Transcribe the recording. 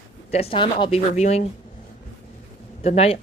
This time I'll be reviewing The Night